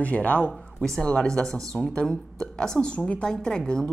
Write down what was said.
No geral, os celulares da Samsung, a Samsung está entregando.